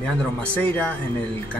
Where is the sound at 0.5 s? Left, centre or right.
Centre.